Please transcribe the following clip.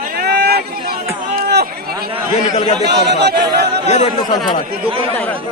ये निकल गया, देख सड़सड़ा, ये देख लो सड़सड़ा।